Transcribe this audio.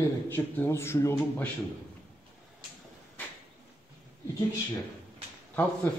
Çıktığımız şu yolun başında. İki kişiye taht.